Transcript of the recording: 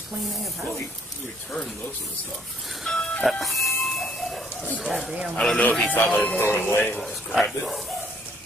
Clean ass house. Well, he returned most of the stuff. Goddamn. I don't know if he thought they were throwing it away and just grabbed it.